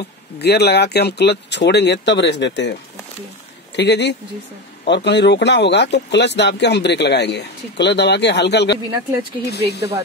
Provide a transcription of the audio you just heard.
Gear लगा के हम क्लच छोड़ेंगे तब रेस देते हैं। ठीक है जी। जी सर। और कहीं रोकना होगा तो क्लच दाब के हम ब्रेक लगाएंगे। क्लच दबा के हल्का हल्का बिना क्लच के ही ब्रेक दबा।